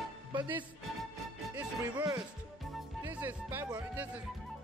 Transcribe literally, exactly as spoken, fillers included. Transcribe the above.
But this is reversed. This is backward. This is.